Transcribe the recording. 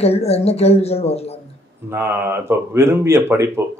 என்ன கேள்விகள் வரலாங்க? நான் இப்போ விரும்பிய படிப்பு.